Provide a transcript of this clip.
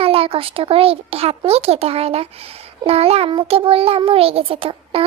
নাহলে আর কষ্ট করে এই হাত নিয়ে খেতে হয় না। নাহলে আম্মুকে বললে আম্মু রেগে যেত।